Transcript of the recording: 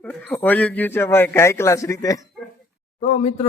હોયું ગયું છે ભાઈ, કાંઈ ક્લાસ રીતે. તો મિત્રો.